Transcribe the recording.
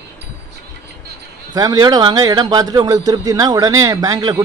ஃபேமிலியோடு வாங்க, இடம் பார்த்துட்டு உங்களுக்கு திருப்தினா உடனே பேங்க்கில்.